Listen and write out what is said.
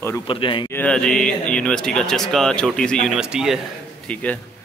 और ऊपर जाएंगे। है जी यूनिवर्सिटी का चस्का, छोटी सी यूनिवर्सिटी है, ठीक है।